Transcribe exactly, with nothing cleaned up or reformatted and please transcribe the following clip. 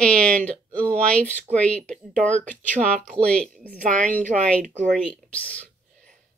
And Life's Grape Dark Chocolate Vine Dried Grapes.